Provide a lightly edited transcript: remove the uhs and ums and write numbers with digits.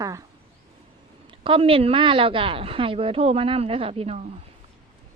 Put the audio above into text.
ค่ะ คอมเมนต์มาแล้วก็ให้เบอร์โทรมานำเด้อค่ะพี่น้อง